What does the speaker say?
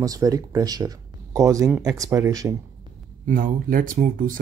Atmospheric pressure, causing expiration. Now let's move to